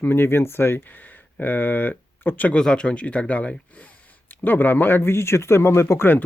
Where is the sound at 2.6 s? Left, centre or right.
Centre; by 6.1 s left.